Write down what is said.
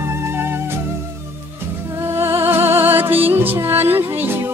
เธอทิ้งฉันให้อยู่